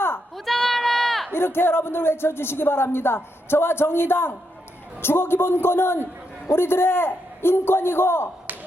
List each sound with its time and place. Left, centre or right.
0.3 s sheep: centre
1.3 s speech: left